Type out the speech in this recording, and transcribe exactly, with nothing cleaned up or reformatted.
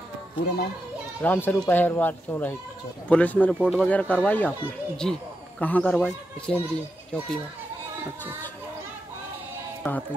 पूरा नाम? रामस्वरूप अहिरवार चौराहे। पुलिस में रिपोर्ट वगैरह करवाई आपने? जी। कहाँ करवाई? सेंदरी चौकी में। अच्छा अच्छा।